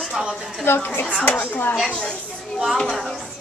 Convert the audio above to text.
Look, it's not glass.